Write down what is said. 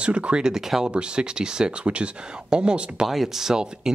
Masuda created the caliber 66, which is almost by itself.